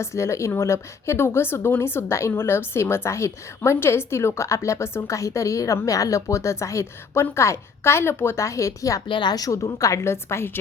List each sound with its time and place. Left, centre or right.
0.0 s a woman's voice: left
9.2 s a woman's voice: left